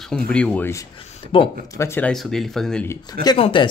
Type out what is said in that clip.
Sombrio hoje. Bom, a gente vai tirar isso dele fazendo ele rir. O que acontece?